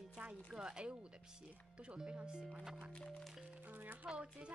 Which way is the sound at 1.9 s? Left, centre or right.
Centre.